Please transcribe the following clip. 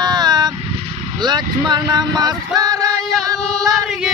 ಲಕ್ಷ್ಮಣ ಮಾಸ್ತರ ಎಲ್ಲರಿಗೆ.